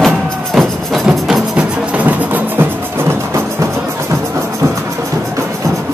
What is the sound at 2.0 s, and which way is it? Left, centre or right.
Music, right.